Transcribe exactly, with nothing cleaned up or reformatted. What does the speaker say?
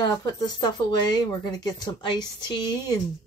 Uh, put this stuff away, and we're gonna get some iced tea and